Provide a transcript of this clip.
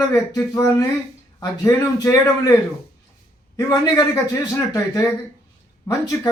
వ్యక్తిత్వాన్ని అధ్యయనం చేయడం లేదు. ఇవన్నీ కనుక చేసినట్టయితే మంచి.